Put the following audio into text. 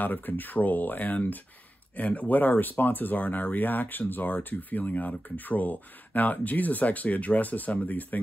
Out of control and what our responses are and our reactions are to feeling out of control. Now, Jesus actually addresses some of these things.